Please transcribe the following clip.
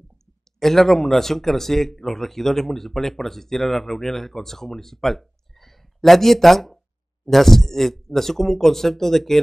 Es la remuneración que reciben los regidores municipales por asistir a las reuniones del Concejo Municipal. La dieta nació como un concepto de que